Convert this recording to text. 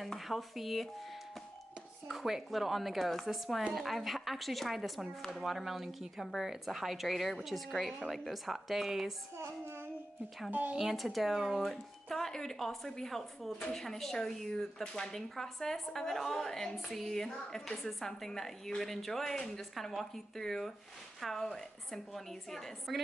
And healthy, quick little on the goes. This one, I've actually tried this one before, the watermelon and cucumber. It's a hydrator, which is great for like those hot days. You count antidote. Thought it would also be helpful to kind of show you the blending process of it all and see if this is something that you would enjoy and just kind of walk you through how simple and easy it is. We're gonna